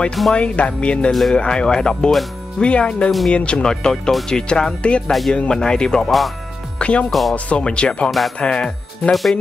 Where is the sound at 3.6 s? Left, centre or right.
Centre.